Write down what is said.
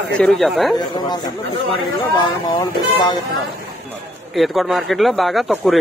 చెరువు చేప. ఈతకోట మార్కెట్ లో బాగా తక్కువ.